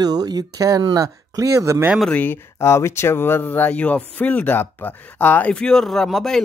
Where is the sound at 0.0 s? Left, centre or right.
Right.